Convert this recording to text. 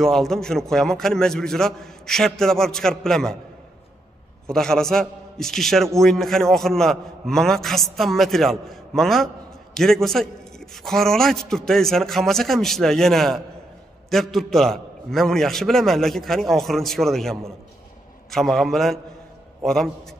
Oldim, shuni qo'yaman. Qani majburiy ijro shu haftada borib chiqarib bilaman. Xudo xohlasa, ichki ishlar o'yinni qani oxirini manga qasddan material, manga kerak bo'lsa fuqarolar aytib turibdi, "Ey, seni qamajak ham ishlar yana" deb turibdilar. Men uni yaxshi bilaman, lekin qani oxirini chiqaradi ekan buni. Qamagan bilan odam.